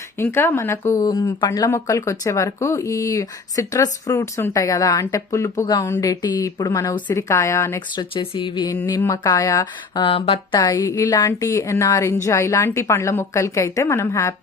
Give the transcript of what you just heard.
ఇంకా మనకు పండ్ల మొక్కలకు వచ్చే వరకు ఈ సిట్రస్ ఫ్రూట్స్ ఉంటాయి కదా, అంటే పులుపుగా ఉండేటి, ఇప్పుడు మన ఉసిరికాయ, నెక్స్ట్ వచ్చేసి ఇవి నిమ్మకాయ, బత్తాయి, ఇలాంటి నారింజ, ఇలాంటి పండ్ల మొక్కలకి అయితే మనం.